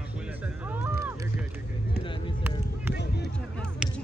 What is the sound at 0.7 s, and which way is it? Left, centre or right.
Music, centre.